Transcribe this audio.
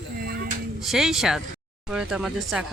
সেই স্বাদ। পরে তো আমাদের চা।